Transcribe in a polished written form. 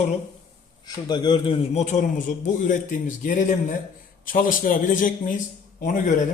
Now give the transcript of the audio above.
Şurada gördüğünüz motorumuzu bu ürettiğimiz gerilimle çalıştırabilecek miyiz? Onu görelim.